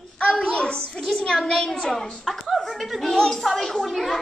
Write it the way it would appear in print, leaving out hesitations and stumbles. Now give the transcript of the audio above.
Oh yes, for getting our names wrong. I can't remember the last time they called me.